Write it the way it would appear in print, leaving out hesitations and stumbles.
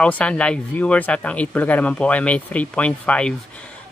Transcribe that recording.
Live viewers at ang Eat Bulaga naman po ay may 3.5